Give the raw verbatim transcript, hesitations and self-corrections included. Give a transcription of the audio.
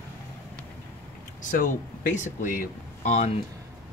So basically, on